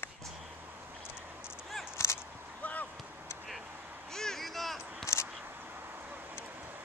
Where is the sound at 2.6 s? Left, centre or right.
Left.